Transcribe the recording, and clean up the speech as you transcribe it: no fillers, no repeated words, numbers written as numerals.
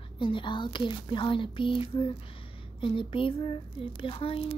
And the alligator behind the beaver, and the beaver is behind.